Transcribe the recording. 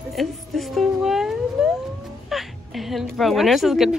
Is this the one? And bro, Winners is good.